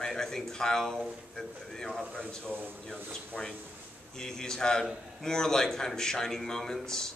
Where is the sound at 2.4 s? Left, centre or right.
Right.